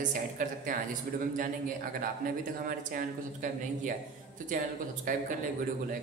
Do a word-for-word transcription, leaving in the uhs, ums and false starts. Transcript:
Set कर सकते हैं, आज इस वीडियो में हम जानेंगे। अगर आपने अभी तक हमारे चैनल को सब्सक्राइब नहीं किया है तो चैनल को सब्सक्राइब कर ले, वीडियो को लाइक।